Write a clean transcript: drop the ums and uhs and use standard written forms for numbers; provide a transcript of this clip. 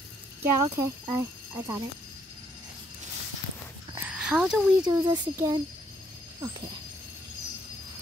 Yeah, okay, I got it. How do we do this again? Okay.